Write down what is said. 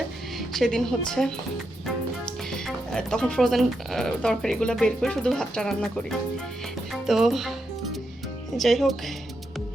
সেদিন হচ্ছে তখন ফ্রোজেন তরকারিগুলো বের করে শুধু ভাতটা রান্না করি। তো যাই হোক।